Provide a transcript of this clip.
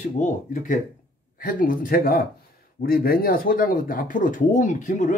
이렇게 해준 것은 제가 우리 매니아 소장으로서 앞으로 좋은 기물을.